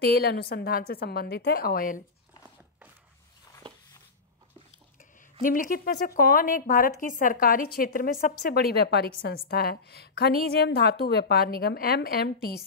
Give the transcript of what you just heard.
तेल अनुसंधान से संबंधित है, ऑयल। निम्नलिखित में से कौन एक भारत की सरकारी क्षेत्र में सबसे बड़ी व्यापारिक संस्था है? खनिज एवं धातु व्यापार निगम MMTC।